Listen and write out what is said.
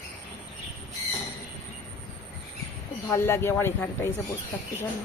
খুব ভালো লাগে আমার এখানটা এসে বসে থাকতে, জানো।